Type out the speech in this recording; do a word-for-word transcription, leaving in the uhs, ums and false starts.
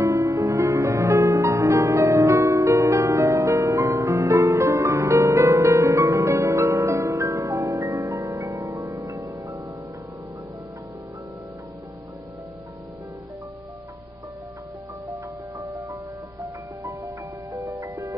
(no speech)